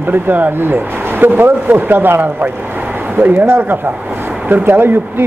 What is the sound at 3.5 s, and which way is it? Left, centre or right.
Speech, right.